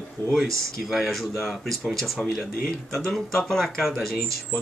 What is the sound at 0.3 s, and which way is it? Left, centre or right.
Speech, centre.